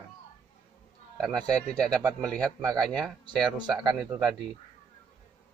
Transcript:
Karena saya tidak dapat melihat, makanya saya rusakkan itu tadi.